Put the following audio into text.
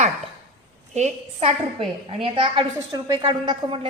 हे 60 रुपये. आणि आता 68 रुपये काढून दाखव म्हटलं.